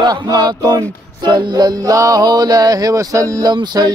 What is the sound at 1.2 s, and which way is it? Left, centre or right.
Music, right.